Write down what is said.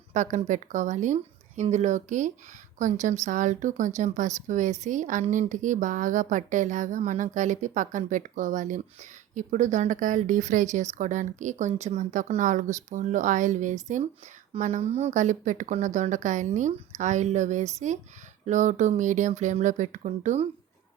పక్కన పెట్టుకోవాలి. ఇందులోకి కొంచెం సాల్ట్, కొంచెం పసుపు వేసి అన్నింటికి బాగా పట్టేలాగా మనం కలిపి పక్కన పెట్టుకోవాలి. ఇప్పుడు దొండకాయలు డీప్ ఫ్రై చేసుకోవడానికి కొంచెం అంత ఒక 4 స్పూన్లు ఆయిల్ వేసి మనము కలిపి పెట్టుకున్న దొండకాయల్ని ఆయిల్లో వేసి లో టు మీడియం ఫ్లేమ్లో పెట్టుకుంటూ.